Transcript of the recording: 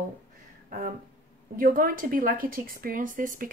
You're going to be lucky to experience this because